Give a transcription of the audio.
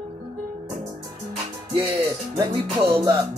Yeah, let me pull up.